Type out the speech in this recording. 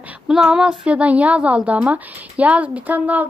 Bunu Amasya'dan Yaz aldı ama. Yaz bir tane daha aldı.